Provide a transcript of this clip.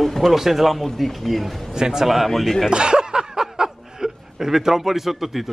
Quello senza la mollica, senza la mollica. E metterò un po' di sottotitoli.